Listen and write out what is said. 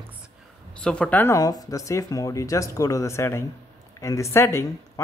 So for turn off the safe mode, you just go to the setting. In the setting,